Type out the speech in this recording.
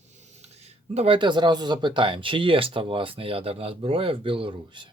Ну, давайте зразу запитаємо, чи є ж та власне ядерна зброя в Білорусі?